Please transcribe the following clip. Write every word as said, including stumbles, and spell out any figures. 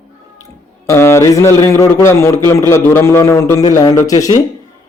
ఆ, regional ring road కూడా మూడు కిలోమీటర్ల దూరంలోనే ఉంటుంది ల్యాండ్ వచ్చేసి.